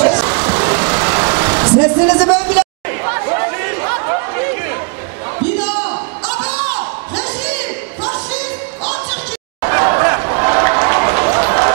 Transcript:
Sesinizi ben bile... Bir daha. Aba! Rejim! Faşist! Atatürk!